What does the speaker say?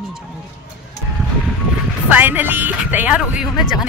नहीं जाऊँगी। फाइनली तैयार हो गई हूँ मैं जाने।